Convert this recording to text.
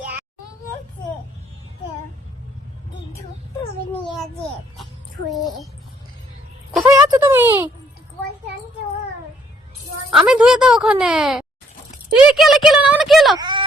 কোথায় আছো তুমি? আমি ধুয়ে দাও ওখানে। কি হলো, কি হলো না, কি হলো?